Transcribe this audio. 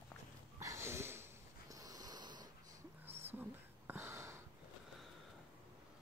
Smell it.